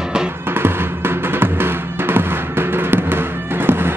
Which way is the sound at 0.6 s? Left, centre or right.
Right.